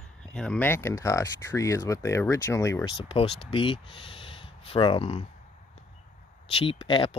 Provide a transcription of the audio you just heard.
And a McIntosh tree is what they originally were supposed to be from Cheap Apple.